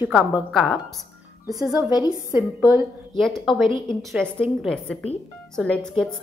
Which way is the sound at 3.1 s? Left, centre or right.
Centre.